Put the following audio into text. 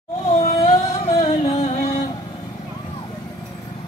Amala.